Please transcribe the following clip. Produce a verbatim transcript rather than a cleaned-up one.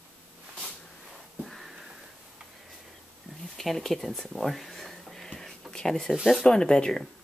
Here's Callie Kitten some more. Callie says, let's go in the bedroom.